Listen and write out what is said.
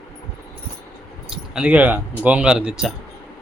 అందుకే గోంగూర తెచ్చా.